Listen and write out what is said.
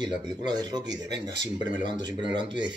Y en la película de Rocky, de venga, siempre me levanto, siempre me levanto, y